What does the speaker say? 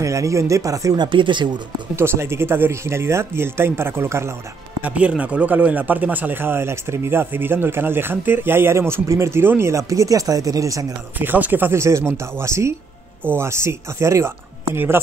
El anillo en D para hacer un apriete seguro. Atentos a la etiqueta de originalidad y el time para colocarla ahora. La pierna, colócalo en la parte más alejada de la extremidad, evitando el canal de Hunter, y ahí haremos un primer tirón y el apriete hasta detener el sangrado. Fijaos qué fácil se desmonta, o así o así, hacia arriba. En el brazo.